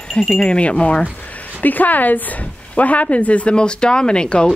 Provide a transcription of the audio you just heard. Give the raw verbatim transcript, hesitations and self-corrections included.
I think I'm gonna get more. Because what happens is the most dominant goat